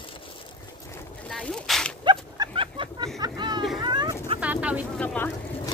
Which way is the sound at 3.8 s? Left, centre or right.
Centre.